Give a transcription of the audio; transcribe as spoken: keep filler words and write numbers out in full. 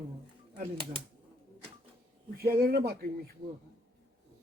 Elinde. Bu şeylere bakıymış bu.